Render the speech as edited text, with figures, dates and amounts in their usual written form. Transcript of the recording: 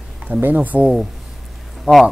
Também não vou. Ó,